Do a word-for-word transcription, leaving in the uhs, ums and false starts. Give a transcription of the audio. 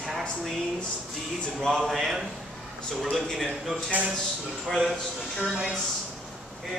Tax liens, deeds, and raw land. So we're looking at no tenants, no toilets, no termites.